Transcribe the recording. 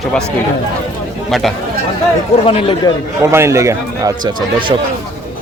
105 kilo বাটা। কোরবানির লেগে। কোরবানির লেগে। আচ্ছা আচ্ছা দর্শক।